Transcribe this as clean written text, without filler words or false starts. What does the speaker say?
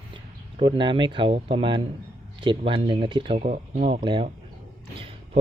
รดน้ำให้เขาประมาณ 7 วัน 1 อาทิตย์เขาก็งอกแล้ว